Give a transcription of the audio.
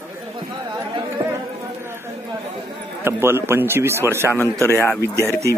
तब्बल 25 वर्षानंतर या विद्यार्थी.